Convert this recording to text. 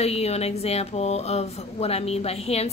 Show you an example of what I mean by hand